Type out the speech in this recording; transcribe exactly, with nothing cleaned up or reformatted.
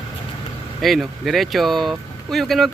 Ayun, no, diretso. Uy, huwag ka na.